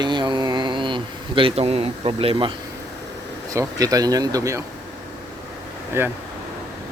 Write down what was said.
Yung ganitong problema. So, kita niyo yan, dumi oh. Ayan.